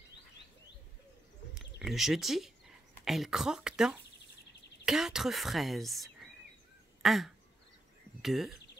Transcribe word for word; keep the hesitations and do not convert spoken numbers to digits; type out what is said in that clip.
Le jeudi, elle croque dans quatre fraises. Un, deux,